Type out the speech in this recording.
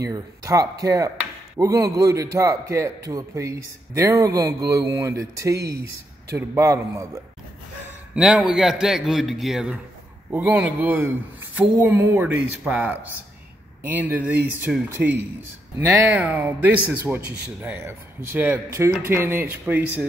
Your top cap. We're going to glue the top cap to a piece. Then we're going to glue one of the T's to the bottom of it. Now we got that glued together. We're going to glue four more of these pipes into these two T's. Now, this is what you should have. You should have two 10-inch pieces.